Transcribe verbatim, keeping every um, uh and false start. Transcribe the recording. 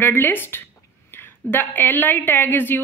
List. The L I tag is used.